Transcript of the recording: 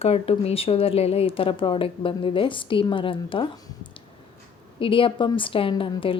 ಫ್ಲಿಪ್ಕಾರ್ಟು, ಮೀಶೋದಲ್ಲೆಲ್ಲ ಈ ಥರ ಪ್ರಾಡಕ್ಟ್ ಬಂದಿದೆ, ಸ್ಟೀಮರ್ ಅಂತ, ಇಡಿಯಪ್ಪಂ ಸ್ಟ್ಯಾಂಡ್ ಅಂತೇಳಿ.